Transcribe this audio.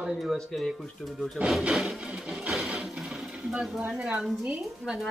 हमारे व्यूअर्स के लिए कुछ तो भी दो शब्द। भगवान राम जी वनवास।